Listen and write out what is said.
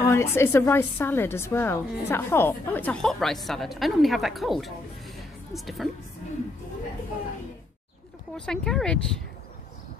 Oh, and it's a rice salad as well. Is that hot? Oh, it's a hot rice salad. I normally have that cold. That's different. Little horse and carriage.